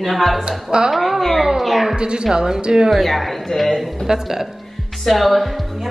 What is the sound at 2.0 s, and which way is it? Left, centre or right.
Speech, right.